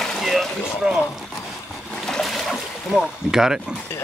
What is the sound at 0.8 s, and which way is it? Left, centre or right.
Speech, centre.